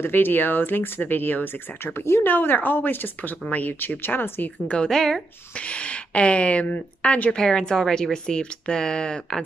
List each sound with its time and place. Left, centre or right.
0.0 s speech: left
2.0 s speech: left
2.2 s a woman's voice: left
4.6 s speech: centre
5.5 s speech: left
7.3 s speech: centre